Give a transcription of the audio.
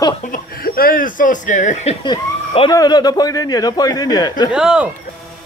That is so scary. Oh, no, no, no, don't plug it in yet. Don't plug it in yet. Go!